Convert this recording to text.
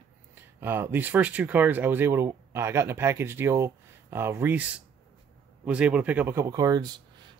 These first two cards I was able to, I got in a package deal. Reese was able to pick up a couple cards.